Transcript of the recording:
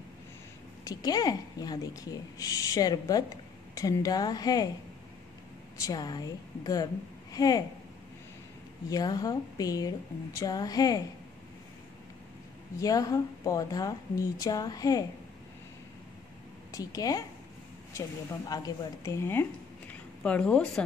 ठीक है, यहाँ देखिए, शरबत ठंडा है, चाय गर्म है, यह पेड़ ऊंचा है, यह पौधा नीचा है। ठीक है, चलिए अब हम आगे बढ़ते हैं। पढ़ो।